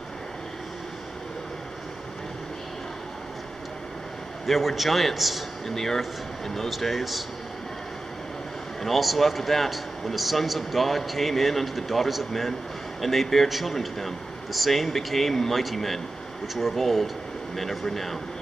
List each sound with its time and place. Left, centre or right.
4.5 s a man's voice: centre
8.8 s a man's voice: centre